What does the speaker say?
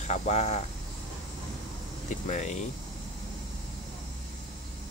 ครับว่า ติดไหม